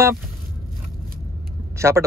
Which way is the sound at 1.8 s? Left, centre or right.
Centre.